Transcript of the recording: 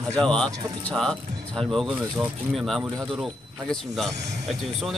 과자와 커피차 잘 먹으면서 빅맨 마무리하도록 하겠습니다. 하여튼.